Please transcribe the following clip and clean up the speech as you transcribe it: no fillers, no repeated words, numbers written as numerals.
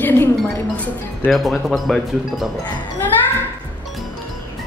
Jadi lemari maksudnya. Ya pokoknya tempat baju, tempat apa. Nuna.